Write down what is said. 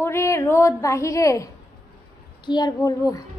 ওরে রোদ বাহিরে, কি আর বলবো।